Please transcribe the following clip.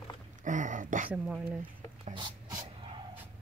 Ah, bah. Semua.